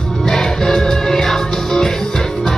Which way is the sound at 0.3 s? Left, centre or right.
Centre.